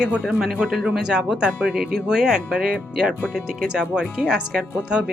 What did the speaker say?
Hotel রুমে যাব, তারপরে রেডি হয়ে একবারে এয়ারপোর্টের দিকে যাব আর কি। আজকে আর কোথাও।